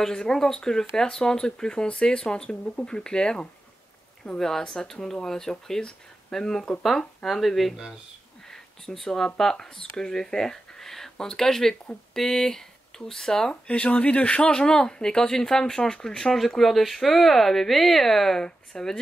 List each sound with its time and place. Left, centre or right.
0.0 s speech: centre
13.7 s speech: left; by 18.9 s centre